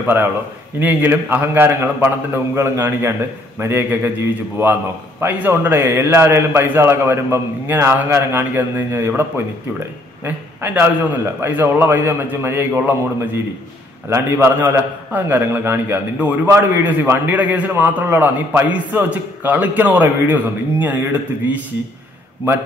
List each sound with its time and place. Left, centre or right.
0.0 s a man's voice: right
5.2 s a man's voice: right
10.2 s a man's voice: right